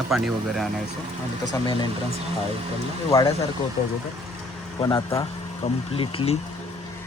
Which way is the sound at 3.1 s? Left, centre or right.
Centre.